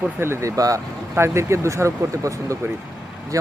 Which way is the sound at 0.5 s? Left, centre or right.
Right.